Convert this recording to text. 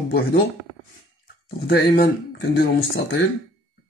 بوحدو. Donc دائما كنديرو مستطيل.